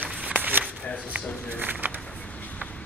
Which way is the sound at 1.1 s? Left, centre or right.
Right.